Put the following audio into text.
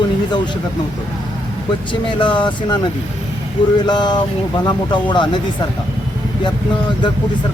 कोणीही जाऊ शकत नव्हतं. पश्चिमेला सीना नदी, पूर्वेला भला मोठा ओढा नदीसारखा, त्यातनं ढगफुटीसारखं.